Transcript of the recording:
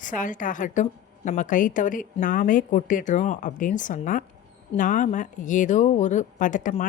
Salt ஆகட்டும், நம்ம கை தவறி நாமே கொட்டிடுறோம் அப்படின்னு சொன்னால், நாம் ஏதோ ஒரு பதட்டமான.